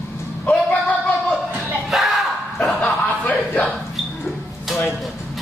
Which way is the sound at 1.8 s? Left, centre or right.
Centre.